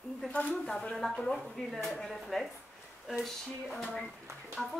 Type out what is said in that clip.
De fapt, nu în tabără, la colocviile Reflex și a fost.